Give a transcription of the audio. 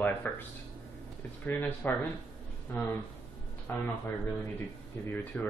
1st. It's a pretty nice apartment. I don't know if I really need to give you a tour.